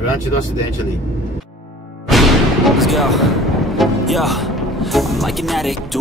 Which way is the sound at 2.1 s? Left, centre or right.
Centre.